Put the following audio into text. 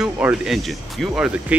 You are the engine. You are the K.